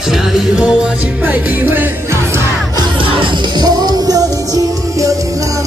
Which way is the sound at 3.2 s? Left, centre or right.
Right.